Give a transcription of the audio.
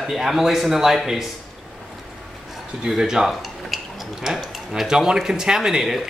The amylase and the lipase to do their job. Okay? And I don't want to contaminate it.